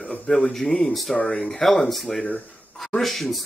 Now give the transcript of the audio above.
Of Billie Jean, starring Helen Slater, Christian.